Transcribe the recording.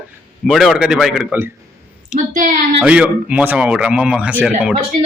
ಬೋಡೆ ಹೊಡ್ಕತಿ ಬಾಯಿ ಕಡ್ಕೊಳ್ಳಿ. ಮತ್ತೆ ಅಯ್ಯೋ, ಮೋಸ ಮಾಡ್ಬಿಟ್ರು, ಅಮ್ಮಮ್ಮ ಸೇರ್ಕೊಂಡ್ಬಿಟ್ರು. ಫಸ್ಟ್.